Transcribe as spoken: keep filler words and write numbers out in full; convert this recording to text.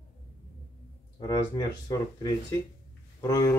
Размер сорок третий. Рой.